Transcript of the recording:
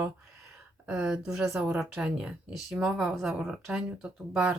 duże zauroczenie. Jeśli mowa o zauroczeniu, to tu bardzo.